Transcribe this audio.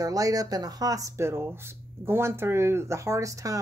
They're laid up in a hospital, going through the hardest time.